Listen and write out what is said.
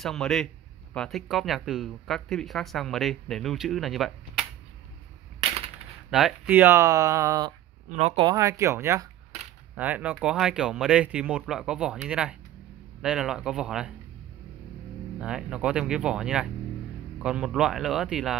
Sang MD và thích copy nhạc từ các thiết bị khác sang MD để lưu trữ là như vậy. Đấy, thì nó có hai kiểu nhá. Đấy, nó có hai kiểu MD, thì một loại có vỏ như thế này. Đây là loại có vỏ này. Đấy, nó có thêm cái vỏ như này. Còn một loại nữa thì là.